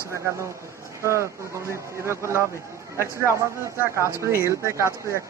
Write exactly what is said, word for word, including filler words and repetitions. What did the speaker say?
না কেন, হ্যাঁ, এভাবে করলে হবে? অ্যাকচুয়ালি আমাদের যা কাজ করি, হেলথে কাজ করি।